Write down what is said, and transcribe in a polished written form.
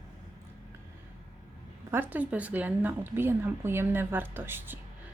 Wartość bezwzględna odbija nam ujemne wartości.